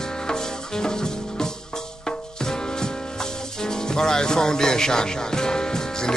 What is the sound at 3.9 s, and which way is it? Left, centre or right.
Music, centre.